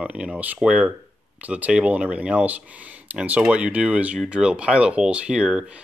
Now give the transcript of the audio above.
square to the table and everything else. And so what you do is you drill pilot holes here.